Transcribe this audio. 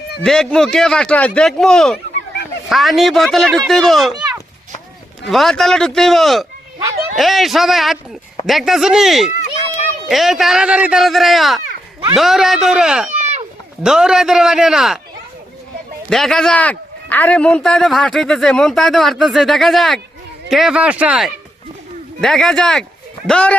দেখমু কে first হয়, দেখমু। পানি বোতলে ঢুকতেইব, বোতলে ঢুকতেইব। এই সবাই হাত দেখতেছ নি? এই তাড়াতাড়ি তাড়াতাড়ি আয়া, দৌড়ায় দৌড়ায় দৌড়ায় দৌড়ে বানিয়ে না। দেখা যাক। আরে মনতায় তো ফার্স্ট হইতেছে, মনতায় তো ফার্স্ট, দেখা যাক কে ফার্স্ট হয়, দেখা যাক। দৌড়ে।